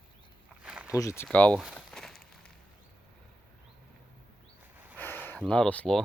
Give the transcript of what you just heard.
Дуже цікаво. Наросло.